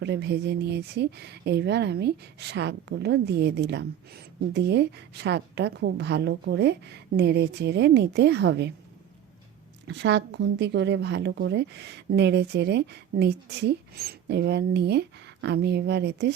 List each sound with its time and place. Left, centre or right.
0.0 s speech: right
9.8 s speech: right